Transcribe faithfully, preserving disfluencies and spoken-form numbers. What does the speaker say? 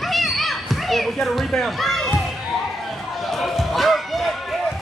Hey, we got a rebound.